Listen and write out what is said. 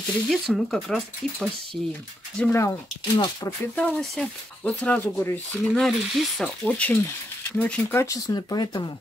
Редиса мы как раз и посеем. Земля у нас пропиталась. Вот сразу говорю, семена редиса очень, очень качественные, поэтому.